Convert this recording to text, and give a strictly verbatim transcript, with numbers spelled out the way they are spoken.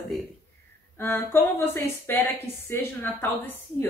Dele. Ah, como você espera que seja o Natal desse